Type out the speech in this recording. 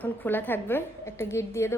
এখন খোলা থাকবে, একটা গেট দিয়ে দেবো।